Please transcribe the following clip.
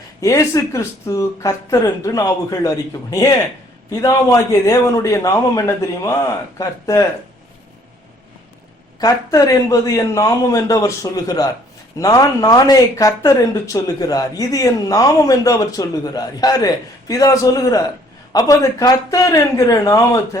இயேசு கிறிஸ்து கர்த்தர் என்று நாவுகள் அறிக்கை. ஏன்? பிதாவாகிய தேவனுடைய நாமம் என்ன தெரியுமா? கர்த்தர். கர்த்தர் என்பது என் நாமம் என்று அவர் சொல்லுகிறார். நான் நானே கர்த்தர் என்று சொல்லுகிறார். இது என் நாமம் என்று அவர் சொல்லுகிறார். யாரு? பிதா சொல்லுகிறார். அப்ப அந்த கர்த்தர் என்கிற நாமத்தை